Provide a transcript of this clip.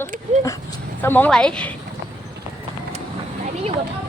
สมองไหล ไหนพี่อยู่กับ